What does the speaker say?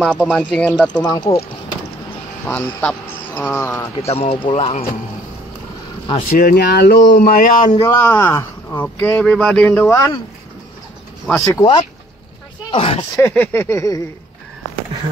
Pemancingan Datu Mangku. Mantap. Nah, kita mau pulang. Hasilnya lumayan lah. Oke, pribadi one. Masih kuat? Masih. Masih.